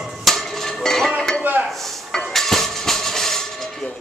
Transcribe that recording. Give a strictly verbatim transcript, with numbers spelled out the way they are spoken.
Come on, go back.